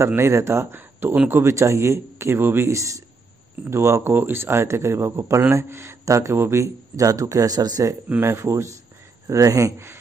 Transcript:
नहीं रहता, तो उनको भी चाहिए कि वो भी इस दुआ को, इस आयत करीमा को पढ़ लें ताकि वो भी जादू के असर से महफूज रहें।